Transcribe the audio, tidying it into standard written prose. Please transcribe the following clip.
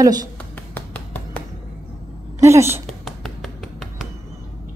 Neloş. Neloş.